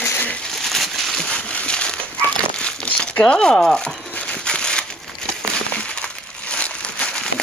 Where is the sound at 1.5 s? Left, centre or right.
Left.